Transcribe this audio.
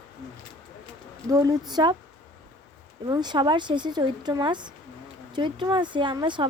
দোল উৎসব এবং সবার শেষে চৈত্র মাস। চৈত্র মাসে আমরা সব।